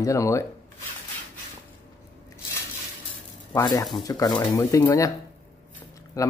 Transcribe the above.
Rất là mới. Quá đẹp, một chiếc cần ngoại hình mới tinh đó nhá.